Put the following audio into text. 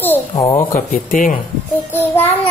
Oh, kepiting.